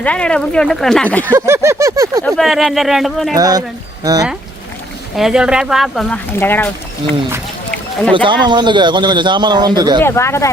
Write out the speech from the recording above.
தான் பிடிச்சி கொண்டு நாங்கள் இப்போ ரெண்டு ரெண்டு மூணு என்ன சொல்கிறார் பாப்பம்மா இந்த கடவுள். உங்களுக்கு சாமான் கொண்டு கொஞ்சம் கொஞ்சம் சாமான் கொண்டு பார்க்க தான்.